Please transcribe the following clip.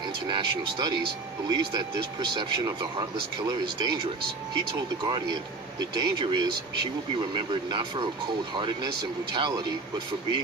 International Studies, believes that this perception of the heartless killer is dangerous. He told The Guardian, "The danger is she will be remembered not for her cold-heartedness and brutality, but for being